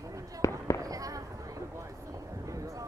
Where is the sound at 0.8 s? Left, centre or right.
Right.